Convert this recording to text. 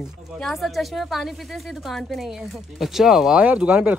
यहाँ सब चश्मे में पानी पीते हैं, इसलिए दुकान पे नहीं है। अच्छा वाह यार, दुकान पे।